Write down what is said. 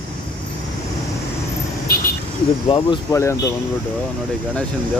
ಇದು ಬಾಬುಸ್ಪಾಳ್ಯ ಅಂತ ಬಂದ್ಬಿಟ್ಟು ನೋಡಿ ಗಣೇಶನ.